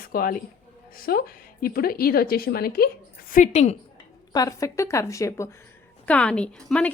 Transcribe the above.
చేసుకోవాలి. సో ఇప్పుడు ఇది వచ్చేసి మనకి fitting perfect curve shape. కానీ మనకి.